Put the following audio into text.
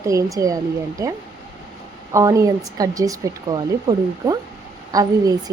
ఏం చేయాలి అంటే ఆనియన్స్ కట్ చేసి పెట్టుకోవాలి పొడుగుగా, అవి వేసి.